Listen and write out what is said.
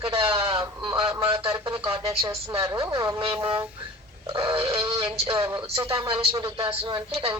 ఇక్కడ మా తరపున కోఆర్డినేట్ చేస్తున్నారు. మేము సీతామహాలక్ష్మి వృద్ధాశ్రమానికి.